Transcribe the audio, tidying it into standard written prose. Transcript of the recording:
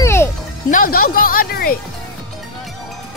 No, don't go under it.